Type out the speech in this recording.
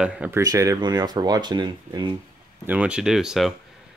I appreciate everyone y'all for watching and doing what you do. So.